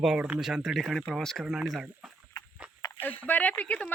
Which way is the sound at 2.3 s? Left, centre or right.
Left.